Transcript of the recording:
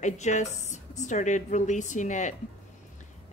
I just started releasing it.